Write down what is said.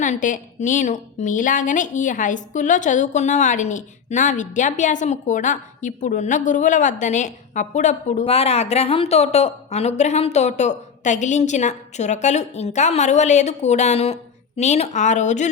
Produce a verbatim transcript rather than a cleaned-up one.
అంటే నేను మీలాగనే ఈ హైస్కూల్లో చదువుకున్నవాడిని. నా విద్యాభ్యాసము కూడా ఇప్పుడున్న గురువుల వద్దనే. అప్పుడప్పుడు వారాగ్రహంతోటో, అనుగ్రహంతోటో తగిలించిన చురకలు ఇంకా మరువలేదు కూడాను. నేను ఆ రోజుల్లో.